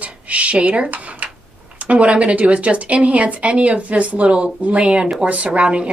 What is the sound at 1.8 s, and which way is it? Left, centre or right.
Speech, right.